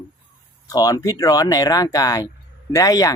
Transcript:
ถอนพิษร้อนในร่างกายได้อย่าง